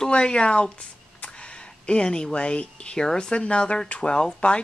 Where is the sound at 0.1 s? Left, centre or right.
Left.